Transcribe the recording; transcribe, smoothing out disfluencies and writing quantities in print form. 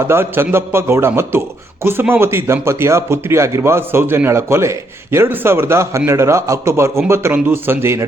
ಚಂದಪ್ಪ ಗೌಡ ಮತ್ತು ಕುಸುಮಾವತಿ ದಂಪತಿಯ ಪುತ್ರಿಯಾಗಿರುವ ಸೌಜನ್ಯಳ ಕೊಲೆ 2012ರ ಅಕ್ಟೋಬರ್ 9ರಂದು ಸಂಜೆ.